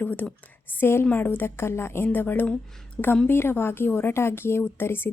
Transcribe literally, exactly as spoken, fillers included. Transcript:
ಇರುವುದು, ಸೇಲ್ ಮಾಡುವುದಕ್ಕಲ್ಲ ಎಂದವಳು ಗಂಭೀರವಾಗಿ ಒರಟಾಗಿಯೇ ಉತ್ತರಿಸಿದಳು.